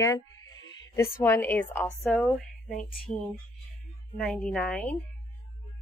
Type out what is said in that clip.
Again, this one is also $19.99.